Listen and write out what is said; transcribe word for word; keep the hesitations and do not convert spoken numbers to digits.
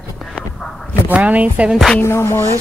The brown ain't seventeen no more.